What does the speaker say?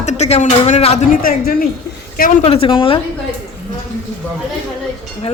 হাতেরটা কেমন হবে, মানে রাঁধুনি তো একজনই। কেমন করেছে কমলা? ভালো।